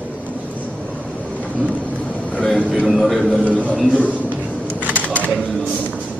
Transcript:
ఇక్కడ ఎంపీలు ఉన్నారు, ఎమ్మెల్యేలు ఉన్నారు, అందరూ. ఆ పని.